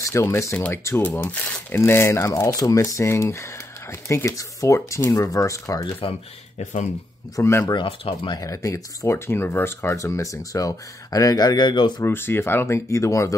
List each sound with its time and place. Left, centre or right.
0.0 s speech: left
1.0 s speech: left
1.8 s speech: left
7.3 s speech: left
7.6 s speech: left
8.4 s speech: left
12.0 s speech: left